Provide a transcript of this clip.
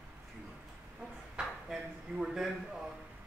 A few months. Okay. And you were then